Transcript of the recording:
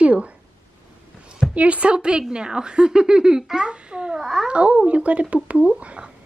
You. You're so big now. Oh, you got a poo-poo?